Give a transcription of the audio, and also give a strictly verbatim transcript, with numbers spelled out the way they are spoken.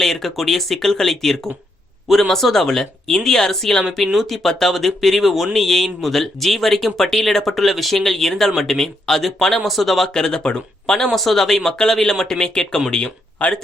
இருக்கக்கூடிய சிக்கல்களை தீர்க்கும். ஒரு மசோதாவில் இந்திய அரசியலமைப்பின் நூத்தி பத்தாவது பிரிவு ஒன்னு ஏ முதல் ஜி வரைக்கும் பட்டியலிடப்பட்டுள்ள விஷயங்கள் இருந்தால் மட்டுமே அது பண மசோதாவாக கருதப்படும். பண மசோதாவை மக்களவையில மட்டுமே கேட்க முடியும். அடுத்து.